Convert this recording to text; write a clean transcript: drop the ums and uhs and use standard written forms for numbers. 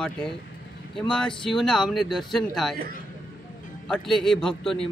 માટે એમાં શિવના અમને દર્શન થાય એટલે એ ભક્તોની.